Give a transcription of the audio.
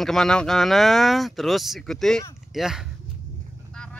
Kemana-mana, terus ikuti ya.